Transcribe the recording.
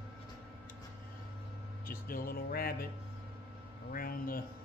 Just do a little rabbet around the